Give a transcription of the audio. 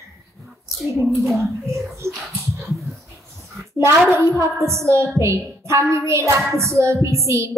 Now that you have the Slurpee, can you reenact the Slurpee scene?